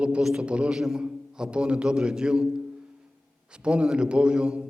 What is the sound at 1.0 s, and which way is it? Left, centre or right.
A man's voice, centre.